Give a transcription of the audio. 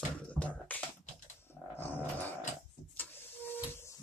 Over the dark. I'll